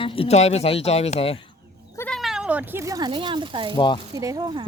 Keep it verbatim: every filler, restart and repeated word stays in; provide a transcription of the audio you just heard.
อีจอยไปใส่อีจอยไปใส่ คือจังนางโหลดคลิปอยู่หันได้ยางไปใส่ บ่ สิได้โทรหา